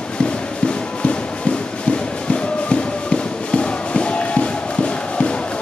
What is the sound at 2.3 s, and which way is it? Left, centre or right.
Music, left.